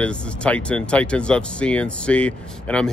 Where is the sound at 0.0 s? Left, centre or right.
Centre.